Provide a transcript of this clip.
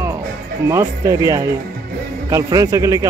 मस्त एरिया है यहाँ। गर्लफ्रेंड से लेके।